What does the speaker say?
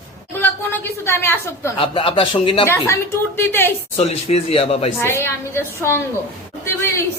এগুলো কোনো কিছুতে আমি আসক্ত না। আপনার সঙ্গীর নাম কি? জাস্ট আমি ট্যুর দিতে এসেছি। 40 পিস ইয়াবা পাইছে। ভাই, আমি জাস্ট সঙ্গ করতে বেরিয়েছি।